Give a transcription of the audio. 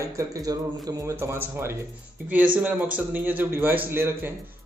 Like करके जरूर उनके मुंह में तमाचा मारिए, क्योंकि ऐसे मेरा मकसद नहीं है। जब डिवाइस ले रखे हैं।